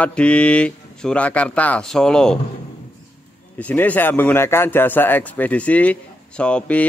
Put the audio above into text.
Di Surakarta, Solo. Di sini saya menggunakan jasa ekspedisi Shopee.